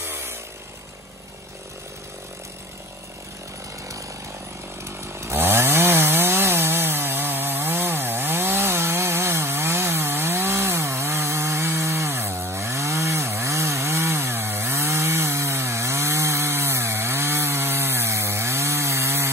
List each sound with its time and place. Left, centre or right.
0.0 s chainsaw: right
5.2 s chainsaw: right